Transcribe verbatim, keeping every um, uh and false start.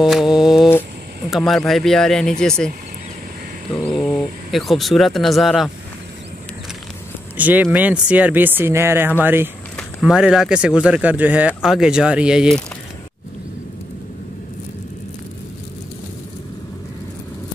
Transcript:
तो कमर भाई भी आ रहे हैं नीचे से। तो एक खूबसूरत नज़ारा। ये main C R B C नहर है हमारी, हमारे इलाके से गुज़र कर जो है आगे जा रही है ये।